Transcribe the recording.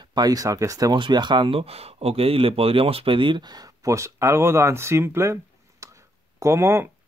País al que estemos viajando, ok, y le podríamos pedir pues algo tan simple como